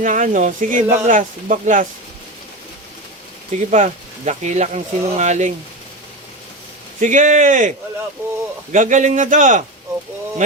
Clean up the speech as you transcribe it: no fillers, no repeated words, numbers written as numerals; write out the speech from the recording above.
Na ano. Sige, Wala. Baklas, baklas. Sige pa, dakila kang sinungaling. Sige! Wala po. Gagaling na to. Opo.